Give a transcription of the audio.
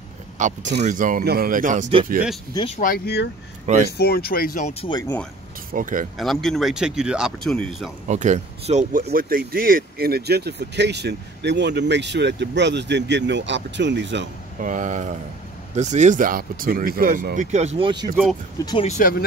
Opportunity zone, none of that kind of stuff yet. This right here is Foreign Trade Zone 281. Okay. And I'm getting ready to take you to the Opportunity Zone. Okay. So what they did in the gentrification, they wanted to make sure that the brothers didn't get no Opportunity Zone. Wow. This is the Opportunity Zone, though. Because once you go to 27